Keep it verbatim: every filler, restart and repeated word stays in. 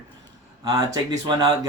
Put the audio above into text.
Uh, check this one out.